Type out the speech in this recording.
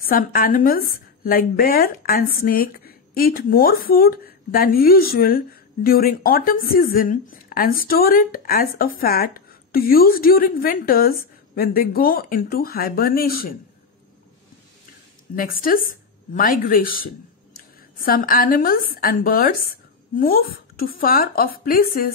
Some animals like bear and snake eat more food than usual during autumn season and store it as a fat to use during winters when they go into hibernation. Next is migration. Some animals and birds move to far off places.